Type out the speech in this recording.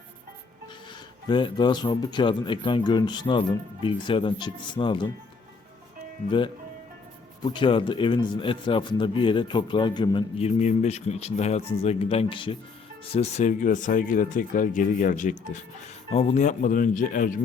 Ve daha sonra bu kağıdın ekran görüntüsünü alın, bilgisayardan çıktısını alın ve bu kağıdı evinizin etrafında bir yere toprağa gömün. 20-25 gün içinde hayatınıza giden kişi size sevgi ve saygıyla tekrar geri gelecektir. Ama bunu yapmadan önce Ercüment